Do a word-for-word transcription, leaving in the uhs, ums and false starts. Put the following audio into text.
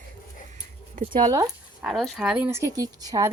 তো চলো আরও সারাদিন আজকে কী সারাদিন।